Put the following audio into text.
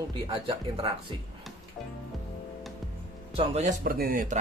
diajak interaksi. Contohnya seperti ini.